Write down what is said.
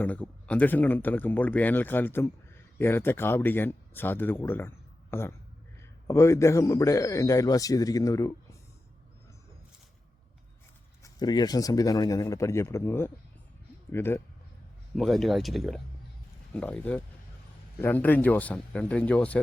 തണുക്കും. അന്തരീക്ഷം തണുക്കുമ്പോൾ വേനൽക്കാലത്തും ഏലത്തെ കാ പിടിക്കാൻ സാധ്യത കൂടുതലാണ്. അതാണ്. അപ്പോൾ ഇദ്ദേഹം ഇവിടെ എന്റെ അയൽവാസി ചെയ്തിരിക്കുന്ന ഒരു ഇറിഗേഷൻ സംവിധാനമാണ് ഞാൻ നിങ്ങളെ പരിചയപ്പെടുന്നത്. ഇത് നമുക്കതിന്റെ കാഴ്ചയിലേക്ക് വരാം. ഉണ്ടോ? ഇത് 2.5 ഇഞ്ച് ഹോസാണ്. 2.5 ഇഞ്ച് ഹോസ്.